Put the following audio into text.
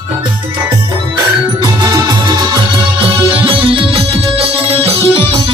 (no speech)